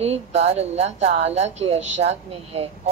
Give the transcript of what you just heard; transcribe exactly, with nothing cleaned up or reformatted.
एक बार अल्लाह ताला के इरशाद में है।